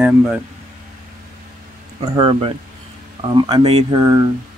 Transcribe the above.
But I made her.